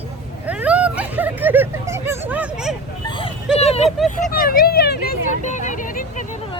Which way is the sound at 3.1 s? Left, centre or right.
Centre.